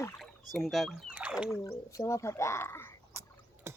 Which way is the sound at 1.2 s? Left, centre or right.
Centre.